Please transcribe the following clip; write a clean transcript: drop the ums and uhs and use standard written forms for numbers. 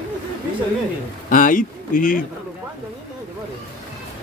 Bisa ini. Ah, itu. Terlalu panjang ini aja, mari.